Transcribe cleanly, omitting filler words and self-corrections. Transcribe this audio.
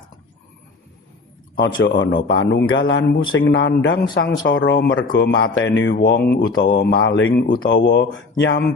Aja ana panunggalanmu sing nandhang sangsara merga mateni wong utawa maling utawa.